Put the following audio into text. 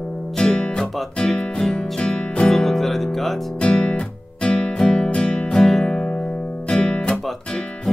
Çık, kapat, çık, in, çık. Uzunluklara dikkat. İn, çık, kapat, çık.